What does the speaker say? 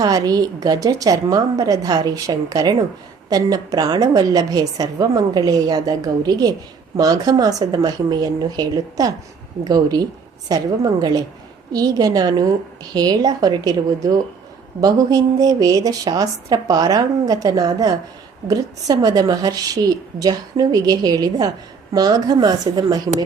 ಗಜ ಚರ್ಮಾಂಬರಧಾರಿ ಶಂಕರನು ತನ್ನ ಪ್ರಾಣವಲ್ಲಭೆ ಸರ್ವಮಂಗಳೆಯಾದ ಗೌರಿಗೆ ಮಾಘಮಾಸದ ಮಹಿಮೆಯನ್ನು ಹೇಳುತ್ತಾ, ಗೌರಿ ಸರ್ವಮಂಗಳೆ, ಈಗ ನಾನು ಹೇಳ ಹೊರಟಿರುವುದು ಬಹುಹಿಂದೆ ವೇದಶಾಸ್ತ್ರ ಪಾರಂಗತನಾದ ಗೃತ್ಸಮದ ಮಹರ್ಷಿ ಜಹ್ನುವಿಗೆ ಹೇಳಿದ ಮಾಘಮಾಸದ ಮಹಿಮೆ.